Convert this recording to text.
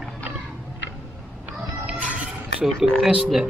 So to test the